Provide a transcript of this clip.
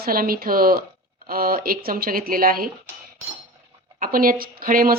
मसाला मी इथं 1 चमचा घेतलेला आहे. आपण यात खडे मसाले.